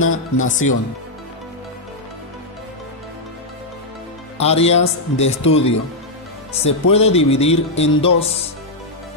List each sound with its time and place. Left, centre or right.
0.0 s speech: centre
4.4 s speech: centre